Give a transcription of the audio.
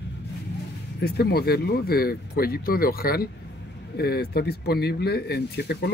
Este modelo de cuellito de ojal está disponible en 7 colores.